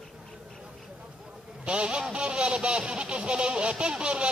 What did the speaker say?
د یم ډور والا به آخري کې ځغلوو، اتم ډور.